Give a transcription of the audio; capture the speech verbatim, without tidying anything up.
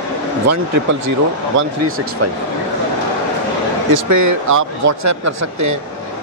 One triple zero one three six five. इस पर आप व्हाट्सएप कर सकते हैं।